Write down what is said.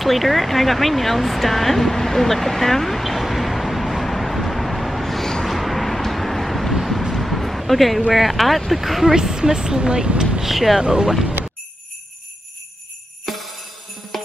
Later, and I got my nails done. Look at them. Okay, we're at the Christmas light show.